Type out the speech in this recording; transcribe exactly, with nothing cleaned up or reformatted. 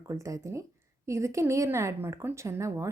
ಮಾಡ್ಕೊಳ್ತಾ ಇದ್ದೀನಿ. ಇದಕ್ಕೆ ನೀರನ್ನ ಆ್ಯಡ್ ಮಾಡ್ಕೊಂಡು ಚೆನ್ನಾಗಿ ವಾಶ್.